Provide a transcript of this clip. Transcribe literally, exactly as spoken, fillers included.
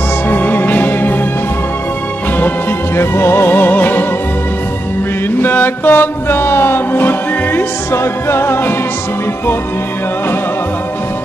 Εσύ, ότι κι εγώ. Μείνε κοντά μου της αγάπης μη φωτιά.